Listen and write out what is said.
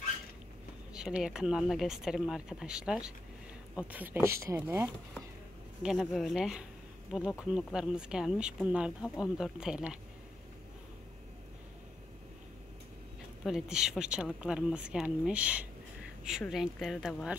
Şöyle yakından da göstereyim arkadaşlar. 35 TL. Gene böyle bu lokumluklarımız gelmiş. Bunlar da 14 TL. Böyle diş fırçalıklarımız gelmiş. Şu renkleri de var.